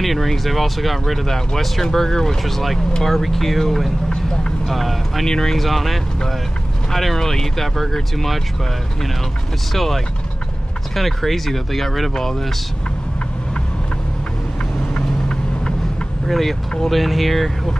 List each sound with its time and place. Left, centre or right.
0.0 s speech: centre
4.1 s vehicle: left
4.6 s speech: centre
5.3 s speech: centre
5.6 s speech: centre
9.8 s speech: centre
15.0 s vehicle: left
16.3 s speech: centre